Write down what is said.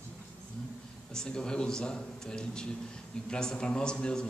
Né? A Sangha vai usar, então a gente empresta para nós mesmos.